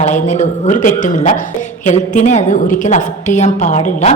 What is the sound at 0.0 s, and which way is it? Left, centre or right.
A woman's voice, left.